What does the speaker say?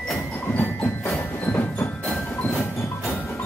(no speech)